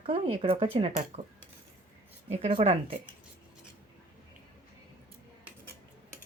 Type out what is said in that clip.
ఇక్కడ ఒక చిన్న టక్కు, ఇక్కడ కూడా అంతే.